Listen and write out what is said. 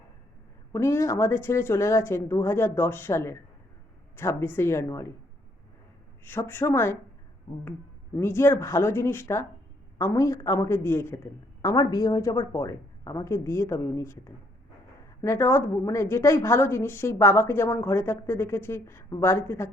উনি আমাদের ছেড়ে চলে গেছেন 2010 সালের 26শে জানুয়ারি। সবসময় নিজের ভালো জিনিসটা আমাকে দিয়ে খেতেন। আমার বিয়ে হয়ে যাবার পরে আমাকে দিয়ে তবে উনি খেতেন। মানে একটা অদ্ভুত, মানে যেটাই ভালো জিনিস, সেই বাবাকে যেমন ঘরে থাকতে দেখেছি, বাড়িতে থাকতে।